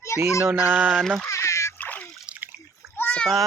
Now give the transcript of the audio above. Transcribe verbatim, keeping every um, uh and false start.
Pino na ano. Saka.